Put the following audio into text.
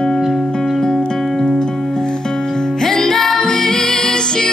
And I wish you.